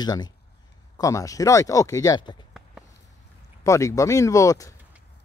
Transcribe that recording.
Dani. Kamásni rajta, oké, gyertek. Padikba mind volt.